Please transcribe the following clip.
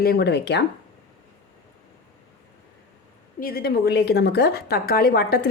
കൂടെ വെക്കാം. ഇനി ഇതിന്റെ മുകളിലേക്ക് നമുക്ക് തക്കാളി വട്ടത്തിൽ